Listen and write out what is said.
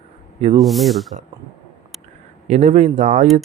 எதுவுமே இருக்காது. எனவே இந்த ஆயத்.